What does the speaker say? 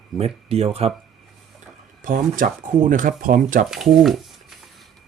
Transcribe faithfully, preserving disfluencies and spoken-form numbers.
เม็ดเดียวครับ พร้อมจับคู่นะครับ พร้อมจับคู่